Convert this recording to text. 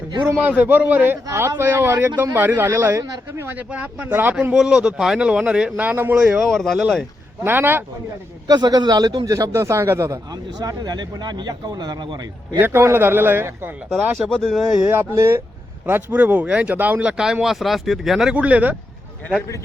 गुरु माणसं आहे, बरोबर आहे. आजचा व्यवहार एकदम भारी झालेला आहे. कमी होते पण अपमान. तर आपण बोललो होतो फायनल होणार आहे, नानामुळे हे व्यवहार झालेला आहे. नाना, कसं कसं झालं तुमच्या शब्दात सांगायचं आता. आमचे 60 झाले, पण आम्ही 51,000ला गोरा. 51ला धरलेला आहे. तर अशा पद्धतीने हे आपले राजपुरे भाऊ यांच्या दावणीला कायम वासरा असतात. घेणारे कुठले आहेत?